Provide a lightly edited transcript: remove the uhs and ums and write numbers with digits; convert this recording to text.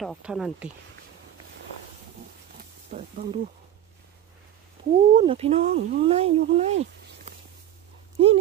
ดอกเท่านั้นติ เปิดเบิ่งดู พู้นนะพี่น้อง อยู่ข้างใน อยู่ข้างใน นี่